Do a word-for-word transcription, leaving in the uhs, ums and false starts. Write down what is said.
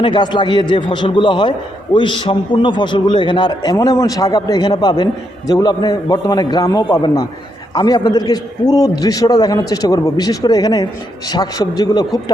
গাছ লাগিয়ে যে ফসলগুলো হয় ওই সম্পূর্ণ ফসলগুলো এখানে। আর এমন এমন শাক আপনি এখানে পাবেন যেগুলো আপনি বর্তমানে গ্রামেও পাবেন না। আমি আপনাদেরকে পুরো দৃশ্যটা দেখানোর চেষ্টা করব। বিশেষ করে এখানে শাক সবজিগুলো খুব।